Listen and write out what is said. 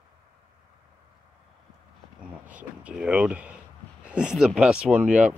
Awesome, dude. This is the best one yet.